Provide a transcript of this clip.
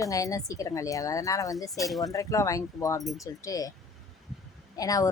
வெங்காயம் தான் சீக்கிரம் காலியாகும். அதனால் வந்து சரி 1.5 கிலோ வாங்கிக்குவோம் அப்படின்னு சொல்லிட்டு, ஏன்னா ஒரு